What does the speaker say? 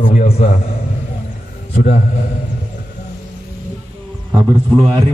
Biasa. Sudah hampir 10 hari.